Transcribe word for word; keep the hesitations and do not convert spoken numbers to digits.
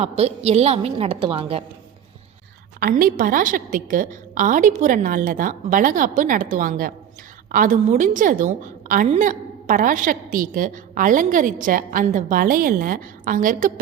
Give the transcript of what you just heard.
எல்லாமே நடத்துவாங்க. அன்னை பராசக்திக்கு ஆடிப்பூர நாளில் தான் வளைகாப்பு நடத்துவாங்க. அது முடிஞ்சதும் அன்னை பராசக்திக்கு அலங்கரித்த அந்த வளையலை அங்கே இருக்க.